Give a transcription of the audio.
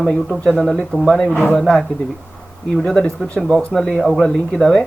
ನಮ್ಮ ಯೂಟ್ಯೂಬ್ ಚಾನಲ್ನಲ್ಲಿ ತುಂಬಾ ವಿಡಿಯೋಗಳನ್ನು ಹಾಕಿದ್ದೀವಿ. ಈ ವಿಡಿಯೋದ ಡಿಸ್ಕ್ರಿಪ್ಷನ್ ಬಾಕ್ಸ್ನಲ್ಲಿ ಅವುಗಳ ಲಿಂಕ್ ಇದ್ದಾವೆ.